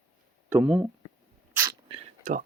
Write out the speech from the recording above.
Тому так.